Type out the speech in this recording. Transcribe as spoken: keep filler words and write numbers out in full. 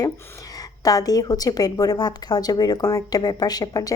তা দিয়ে হচ্ছে পেট ভরে ভাত খাওয়া যাবে, এরকম একটা ব্যাপার স্যাপার।